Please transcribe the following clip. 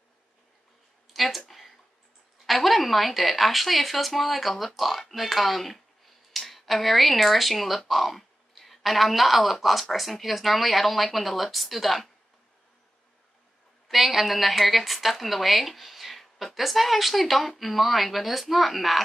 I wouldn't mind it. Actually, it feels more like a lip gloss, like a very nourishing lip balm. And I'm not a lip gloss person because normally I don't like when the lips do the thing and then the hair gets stuck in the way. But this I actually don't mind, but it's not matte.